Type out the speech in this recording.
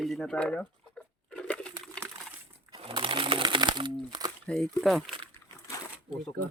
Hindi na tayo. Hindi na natin itong Ay ko. Usok na.